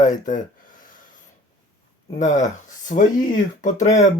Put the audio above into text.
На свої потреби.